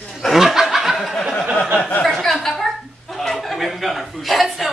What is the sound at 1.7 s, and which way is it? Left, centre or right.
Speech, left.